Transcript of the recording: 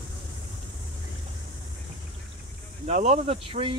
Now a lot of the trees